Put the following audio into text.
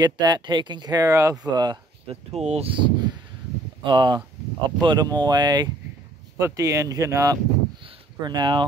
Get that taken care of. The tools, I'll put them away, put the engine up for now.